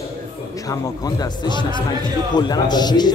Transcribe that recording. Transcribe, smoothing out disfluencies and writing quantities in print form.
کماکان دسته 65 کیلو کلا هم 6.